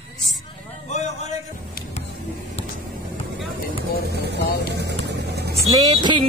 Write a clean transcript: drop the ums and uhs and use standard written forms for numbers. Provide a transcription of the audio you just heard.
Sleeping.